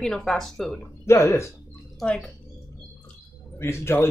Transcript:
Fast food. Yeah, it is. Like Jolly.